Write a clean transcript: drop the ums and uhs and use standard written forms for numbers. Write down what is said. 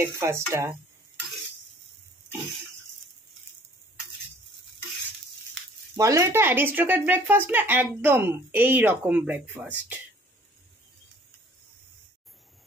ব্রেকফাস্টটা। বলো এটা অ্যারিস্টোক্র্যাট ব্রেকফাস্ট না একদম এই রকম ব্রেকফাস্ট।